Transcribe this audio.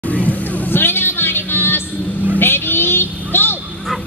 それでは参ります。レディーゴー。